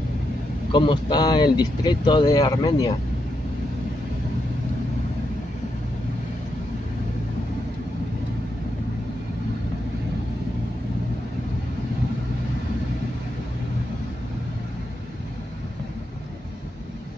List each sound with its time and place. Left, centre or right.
0.7 s speech: left